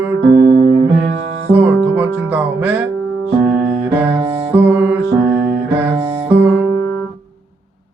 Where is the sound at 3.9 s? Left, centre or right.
Centre.